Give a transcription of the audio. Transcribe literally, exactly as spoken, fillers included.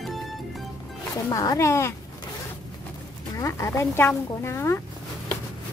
Sẽ mở ra. Đó, ở bên trong của nó.